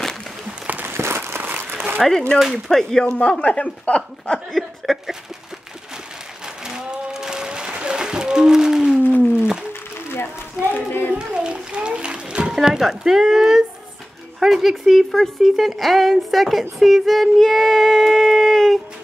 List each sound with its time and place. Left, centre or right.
0.7 s a sound: right
0.9 s a sound: right
2.0 s speech: centre
2.3 s speech: centre
2.7 s speech: centre
4.5 s speech: centre
6.6 s music: centre
9.3 s a sound: centre
9.7 s a sound: left
10.6 s speech: left
11.1 s children playing: centre
12.5 s speech: centre